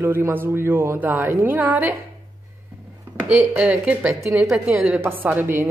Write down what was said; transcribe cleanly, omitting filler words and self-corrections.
Rimasuglio da eliminare e che il pettine deve passare bene.